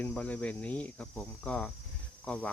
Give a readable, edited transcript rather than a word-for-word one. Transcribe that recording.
บริเวณนี้ครับผมก็หวัง